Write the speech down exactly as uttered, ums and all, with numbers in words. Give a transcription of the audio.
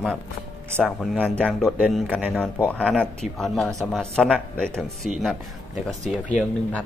ມາດສ້າງຜົນງານຢ່າງໂດດເດັ່ນກັນແນ່ນອນ ເພາະຫ້ານັດທີ່ຜ່ານມາສາມາດຊະນະໄດ້ເຖິງສີ່ນັດ ແລະກໍເສຍພຽງໜຶ່ງນັດ.